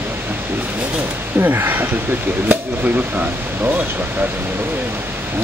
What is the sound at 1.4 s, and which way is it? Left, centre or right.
Speech, right.